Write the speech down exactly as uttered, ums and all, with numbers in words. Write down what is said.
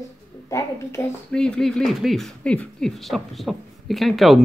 Better because Leave, leave, leave, leave, leave, leave. Stop, stop. You can't go.